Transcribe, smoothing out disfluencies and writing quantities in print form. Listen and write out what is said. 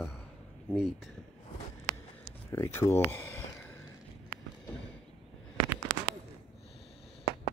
Neat. Very cool.